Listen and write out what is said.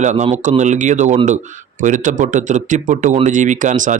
നമുക്ക് നൽകിയതുകൊണ്ട് പൊരുത്തപ്പെട്ട് തൃപ്തിപ്പെട്ടുകൊണ്ട് ജീവിക്കാൻ സാധിക്കും.